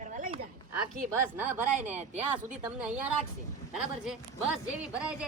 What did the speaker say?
કરવા લઈ જાય. આખી બસ ન ભરાય ને ત્યાં સુધી તમને અહીંયા રાખશે, બરાબર છે? બસ જેવી ભરાય છે.